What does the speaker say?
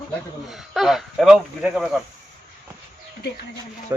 হ্যাঁ, এ বাবু, video camera কর। দেখানো যাবে না।